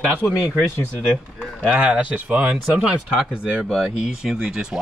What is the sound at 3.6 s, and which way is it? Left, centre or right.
Speech, centre.